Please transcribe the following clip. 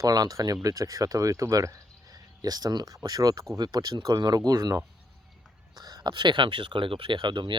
Poland, Haniu Bryczek, światowy youtuber. Jestem w ośrodku wypoczynkowym Rogóżno. A przejechałem się z kolegą, przyjechał do mnie.